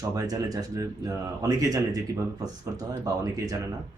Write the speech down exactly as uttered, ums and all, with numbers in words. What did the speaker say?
সবাই জানে যে আসলে অনেকেই জানে যে কীভাবে প্রসেস করতে হয় বা অনেকেই জানে না।